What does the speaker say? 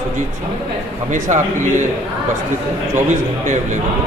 सुजीत सिंह हमेशा आपके लिए उपस्थित है, 24 घंटे अवेलेबल है।